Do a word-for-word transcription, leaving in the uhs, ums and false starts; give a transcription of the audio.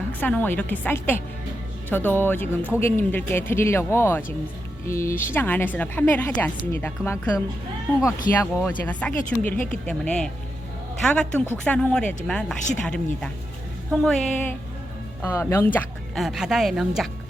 흑산홍어 이렇게 쌀 때 저도 지금 고객님들께 드리려고 지금 이 시장 안에서는 판매를 하지 않습니다. 그만큼 홍어가 귀하고 제가 싸게 준비를 했기 때문에 다 같은 국산 홍어라지만 맛이 다릅니다. 홍어의 어, 명작, 어, 바다의 명작.